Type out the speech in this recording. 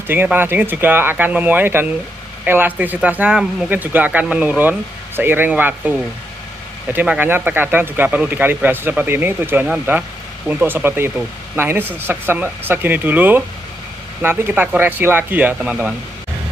Dingin panas dingin juga akan memuai dan elastisitasnya mungkin juga akan menurun seiring waktu. Jadi makanya terkadang juga perlu dikalibrasi seperti ini, tujuannya adalah untuk seperti itu. Nah, ini segini dulu, nanti kita koreksi lagi ya teman-teman.